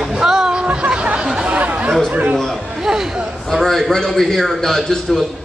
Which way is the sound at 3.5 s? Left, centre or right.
Centre.